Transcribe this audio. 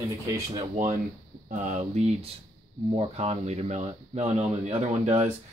Indication that one leads more commonly to melanoma than the other one does.